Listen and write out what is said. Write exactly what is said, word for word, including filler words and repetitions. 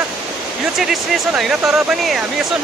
यो चाहिँ डेस्टिनेसन होइन, तर पनि हामी यसो।